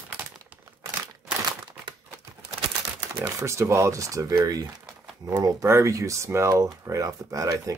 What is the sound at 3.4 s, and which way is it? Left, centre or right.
Speech, right.